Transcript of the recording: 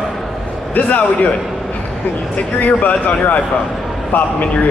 This is how we do it. You take your earbuds on your iPhone, pop them in your ear.